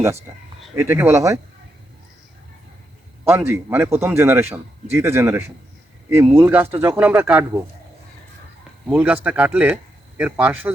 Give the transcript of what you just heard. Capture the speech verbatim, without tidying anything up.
গাছটা, এটাকে বলা হয় ওয়ান জি, মানে প্রথম জেনারেশন, জিতে জেনারেশন। এই মূল গাছটা যখন আমরা কাটবো, মূল গাছটা কাটলে এর পার্শ্ব।